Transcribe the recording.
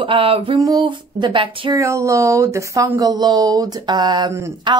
Remove the bacterial load, the fungal load,